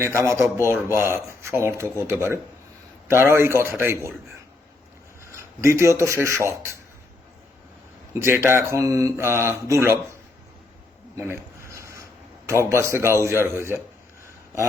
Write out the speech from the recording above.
নেতা মাতব্বর বা সমর্থক হতে পারে, তারাও এই কথাটাই বলবে। দ্বিতীয়ত সে সৎ, যেটা এখন দুর্লভ, মানে ঠকবাজতে গা উজাড় হয়ে যায়।